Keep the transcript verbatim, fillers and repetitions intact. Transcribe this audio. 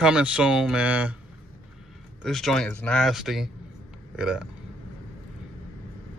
Coming soon, man. This joint is nasty. Look at that.